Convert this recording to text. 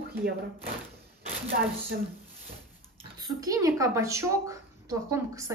Евро. Дальше. Цукини, кабачок в плохом